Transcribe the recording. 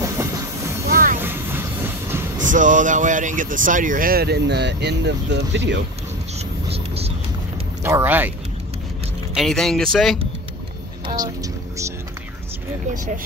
Why? So that way I didn't get the side of your head in the end of the video. All right. Anything to say? You can.